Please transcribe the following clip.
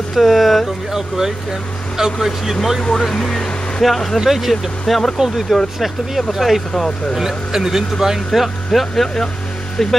Dan kom je elke week en elke week zie je het mooier worden en nu... Ja, een beetje. Ja, maar dat komt natuurlijk door het slechte weer wat we even gehad hebben. En de wind erbij. Ja. Ik ben